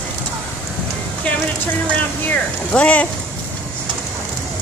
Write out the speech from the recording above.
Okay, I'm going to turn around here. Go ahead.